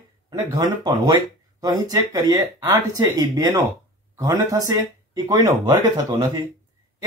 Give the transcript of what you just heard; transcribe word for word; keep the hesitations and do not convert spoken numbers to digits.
અને ઘન પણ હોય. તો અહીં ચેક કરીએ, આઠ છે એ બે નો ઘન થશે, એ કોઈનો વર્ગ થતો નથી.